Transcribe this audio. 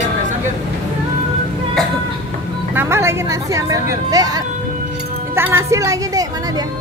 Nambah lagi nasi ambil. Dek, minta nasi lagi, Dek. Mana dia?